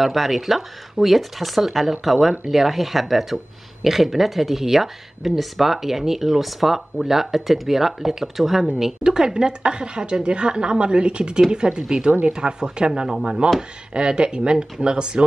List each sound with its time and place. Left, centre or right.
0.0 s a woman's voice: centre; by 15.2 s right